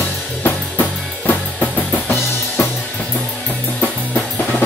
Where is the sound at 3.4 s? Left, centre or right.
Left.